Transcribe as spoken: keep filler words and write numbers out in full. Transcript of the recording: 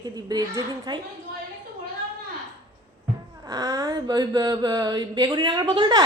Bread যেদিন খাই। আর ওই ওই বেগুনি রঙের বোতলটা।